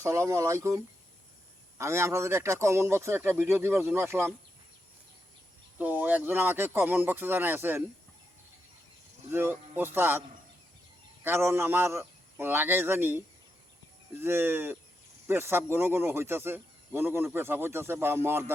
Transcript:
আসসালামু আলাইকুম। আমি আপনাদের একটা কমন বক্সে একটা ভিডিও দিবার জন্য আসলাম। তো একজন আমাকে কমন বক্সে জানাইছেন যে ওস্তাদ, কারণ আমার লাগে জানি যে পেশাব ঘন ঘন হইতাছে, ঘন ঘন পেশাব হইতাছে বা মর্দা।